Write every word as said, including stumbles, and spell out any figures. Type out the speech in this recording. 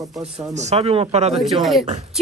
Pra passar, mano. Sabe uma parada aqui, ó.